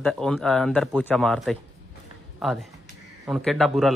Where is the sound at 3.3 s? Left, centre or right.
Centre.